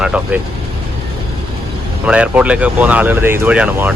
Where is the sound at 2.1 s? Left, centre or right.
Centre.